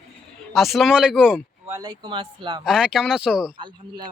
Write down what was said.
আসসালামু আলাইকুম। ওয়ালাইকুম আসসালাম। হ্যাঁ, কেমন আছো? আলহামদুলিল্লাহ।